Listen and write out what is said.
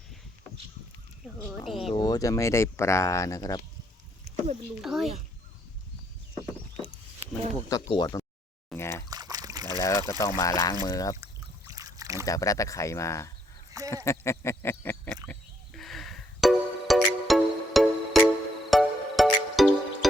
โอ้โหแดด ดูจะไม่ได้ปลานะครับ โอ้ย มันพวกตะกรวดมันไงแล้วก็ต้องมาล้างมือครับ หลังจากไปได้ตะไคร่มา